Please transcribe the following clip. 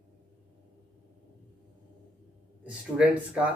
Students का।